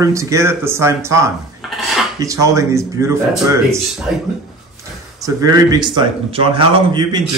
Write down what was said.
Room together at the same time, each holding these beautiful birds. That's a big statement. It's a very big statement. John, how long have you been doing?